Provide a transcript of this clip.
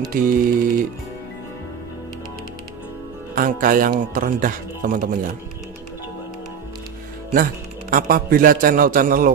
Di angka yang terendah teman-teman ya. Nah, apabila channel-channel.